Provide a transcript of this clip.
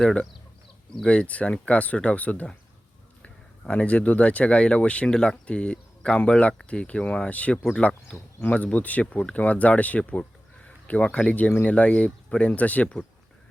जड गाईच आणि कासोटासुद्धा. आणि जे दुधाच्या गाईला वशिंड लागते, कांबळ लागते किंवा शेपूट लागतो, मजबूत शेपूट किंवा जाड शेपूट किंवा खाली जमिनीला येईपर्यंतचा शेपूट.